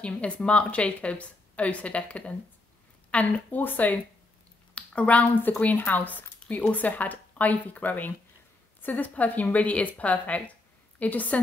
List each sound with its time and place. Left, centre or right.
0.0 s a woman's voice: centre